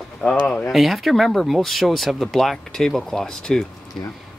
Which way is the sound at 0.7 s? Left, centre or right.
Centre.